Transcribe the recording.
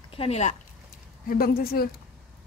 แค่นี้แหละ ให้เบิ่งซื่อๆ